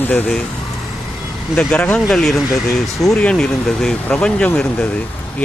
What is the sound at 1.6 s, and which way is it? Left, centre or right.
Speech, centre.